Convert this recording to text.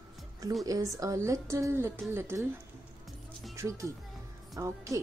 Glue is a little, little, little tricky. Okay.